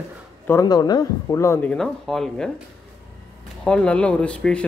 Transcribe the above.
திறந்த உடனே உள்ளே வந்தீங்கன்னா ஹாலுங்க. ஹால் நல்ல ஒரு ஸ்பேஷியஸ்.